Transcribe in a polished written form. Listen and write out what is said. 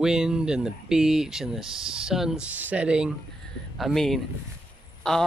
Wind and the beach and the sun setting. I mean,